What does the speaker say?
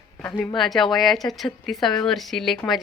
आणि माझ्या वयाच्या 36व्या वर्षी लेक माझी.